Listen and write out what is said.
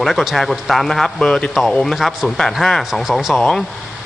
และกดแชร์กดติดตามนะครับ เบอร์ติดต่อโอมนะครับ 085 222